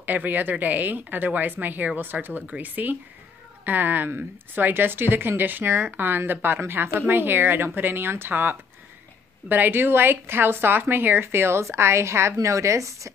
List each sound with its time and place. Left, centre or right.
0.0 s a woman's voice: right
12.4 s a woman's voice: right